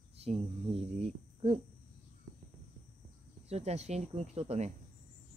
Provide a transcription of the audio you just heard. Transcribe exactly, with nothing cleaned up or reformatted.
しんいりくん。しろちゃん、しんいりくん来とったね。